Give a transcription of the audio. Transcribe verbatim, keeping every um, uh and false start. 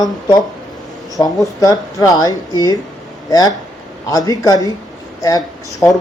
নিয়ন্ত্রক সংস্থা ট্রাই এর এক আধিকারিক এক।